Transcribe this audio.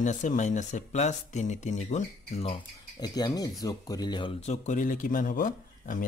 মাইনাছে মাইনাছে plus, 3 3 গুণ 9। এতিয়া আমি যোগ কৰিলে হ'ল। যোগ কৰিলে কিমান হ'ব? আমি।